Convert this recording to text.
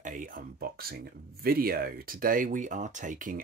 A unboxing video. Today we are taking